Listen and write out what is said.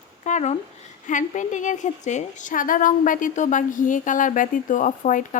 কারণ হ্যান্ড পেন্টিংয়ের ক্ষেত্রে সাদা রং ব্যতীত বা ঘিয়ে কালার ব্যতীত, অফ হোয়াইট।